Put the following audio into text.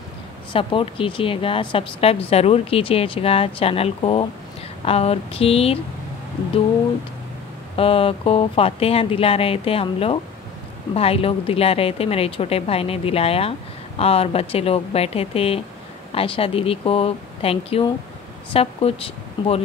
Support कीजिएगा, subscribe ज़रूर कीजिएगा चैनल को। और खीर दूध को फातिहा दिला रहे थे हम लोग, भाई लोग दिला रहे थे, मेरे छोटे भाई ने दिलाया और बच्चे लोग बैठे थे। आयशा दीदी को thank you सब कुछ बोल।